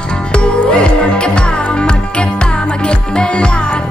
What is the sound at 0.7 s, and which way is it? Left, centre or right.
Music, left.